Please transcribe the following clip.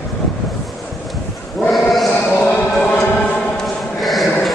Huerta Sandoval Juan.